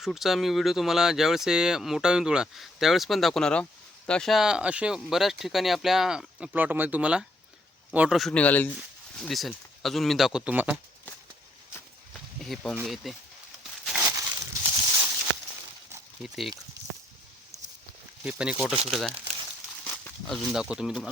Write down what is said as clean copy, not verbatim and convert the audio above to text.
शूटचा मी video तुम्हाला ज्यावेळेस हे मोठा होईल तुळा त्यावेळेस पण दाखवणार आहोत. तर असे बऱ्याच ठिकाणी आपल्या प्लॉटमध्ये तुम्हाला वॉटर शूट निघालेलं दिसेल. अजून मी दाखवतो तुम्हाला. हे पाहून घ्या, इथे एक, हे पण एक वॉटर शूटच आहे. अजून दाखवतो मी तुम्हाला.